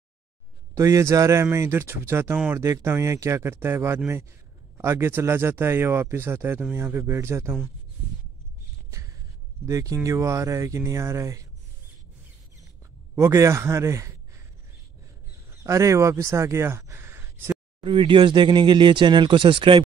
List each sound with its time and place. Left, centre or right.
0.7 s speech: right
2.3 s speech: centre
2.6 s speech: right
9.7 s speech: right
13.1 s a man's voice: right
15.5 s speech: right
17.7 s speech: right